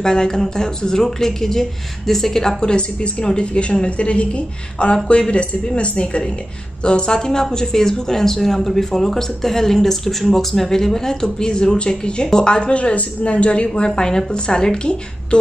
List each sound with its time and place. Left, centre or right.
0.0 s a woman's voice: centre